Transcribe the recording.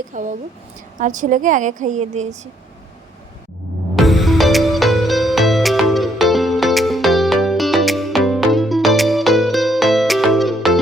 খাওয়াবো। আর ছেলেকে আগে খাইয়ে দিয়েছি।